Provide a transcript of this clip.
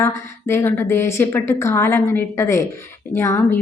ദേ കണ്ടോ, ദേഷ്യപ്പെട്ട് കാലങ്ങനെ ഇട്ടതേ ഞാൻ.